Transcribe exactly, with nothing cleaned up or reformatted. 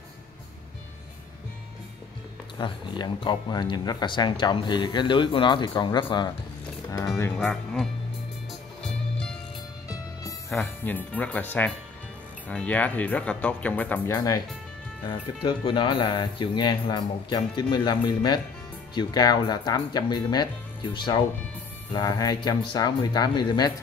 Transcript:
À, dạng cột nhìn rất là sang trọng, thì cái lưới của nó thì còn rất là à, liền lạc, đúng không? Ha, nhìn cũng rất là sang. À, giá thì rất là tốt trong cái tầm giá này. À, kích thước của nó là chiều ngang là một trăm chín mươi lăm mi li mét, chiều cao là tám trăm mi li mét, chiều sâu là hai trăm sáu mươi tám mi li mét.